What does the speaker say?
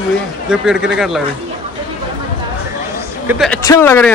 ये पेड़ कितने घैंट लग रहे, कितने अच्छे लग रहे हैं।